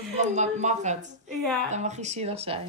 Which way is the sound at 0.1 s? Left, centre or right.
Centre.